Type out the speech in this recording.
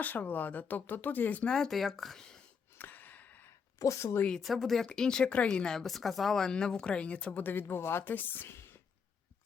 Наша влада. Тобто тут є, знаєте, як посли. Це буде як інша країна, я би сказала, не в Україні це буде відбуватись.